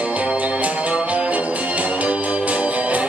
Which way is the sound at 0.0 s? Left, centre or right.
Right.